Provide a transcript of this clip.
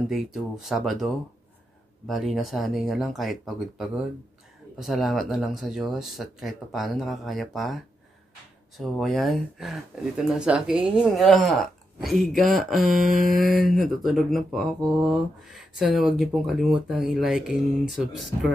Monday to Sabado. Bali, nasanay na lang kahit pagod-pagod. Pasalamat na lang sa Diyos at kahit papaano nakakaya pa. So, ayan. Dito na sa aking higaan. Natutulog na po ako. Sana wag niyo pong kalimutan i-like and subscribe.